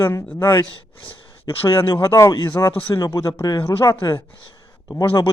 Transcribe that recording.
Навіть якщо я не вгадав і занадто сильно буде пригружати, то можна буде.